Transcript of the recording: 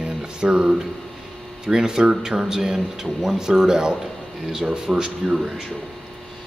And a third, 3 1/3 turns in to 1/3 out is our first gear ratio.